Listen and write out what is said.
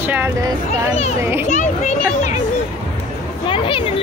Michelle is dancing. للحين.